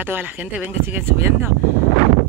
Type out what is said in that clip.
Toda la gente, ven que siguen subiendo.